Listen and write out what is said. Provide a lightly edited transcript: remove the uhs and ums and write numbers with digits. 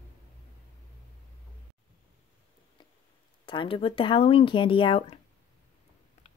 Time to put the Halloween candy out.